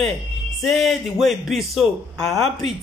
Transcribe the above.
Say the way e be so, I happy.